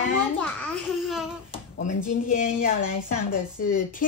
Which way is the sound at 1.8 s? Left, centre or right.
Left.